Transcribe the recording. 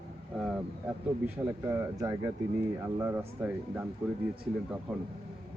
এত বিশাল একটা জায়গা তিনি আল্লাহর রাস্তায় দান করে দিয়েছিলেন তখন।